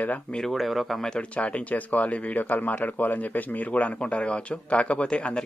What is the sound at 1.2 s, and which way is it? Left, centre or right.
Speech, left.